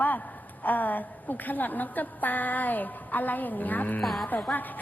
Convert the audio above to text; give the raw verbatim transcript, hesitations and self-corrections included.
ว่าเอ่อปลูกแครอทนกกระตายอะไรอย่างเงี้ยป๋าแบบว่า